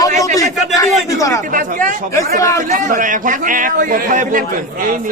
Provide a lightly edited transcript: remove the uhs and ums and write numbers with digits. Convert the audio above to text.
আপনারা এখন এক কথায় বলবেন এই।